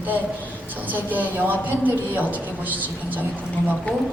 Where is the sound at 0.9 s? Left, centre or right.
Right.